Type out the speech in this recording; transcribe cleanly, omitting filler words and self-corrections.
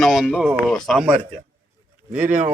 ಒಂದು ಸಾಮರ್ಥ್ಯ ನೀರಿನ.